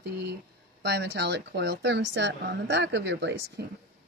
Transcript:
The bimetallic coil thermostat on the back of your Blaze King.